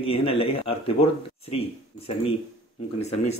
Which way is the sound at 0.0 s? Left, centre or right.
Centre.